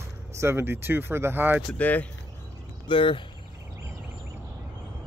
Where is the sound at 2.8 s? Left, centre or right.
Left.